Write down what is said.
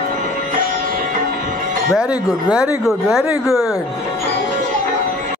Very good, very good, very good.